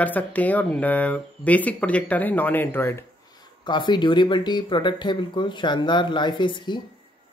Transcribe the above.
कर सकते हैं। और बेसिक प्रोजेक्टर है, नॉन एंड्रॉयड, काफ़ी ड्यूरेबिलिटी प्रोडक्ट है, बिल्कुल शानदार लाइफ है इसकी।